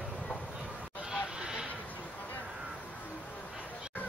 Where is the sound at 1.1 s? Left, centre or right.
Centre.